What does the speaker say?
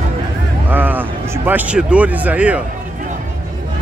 Ah, os bastidores aí, ó.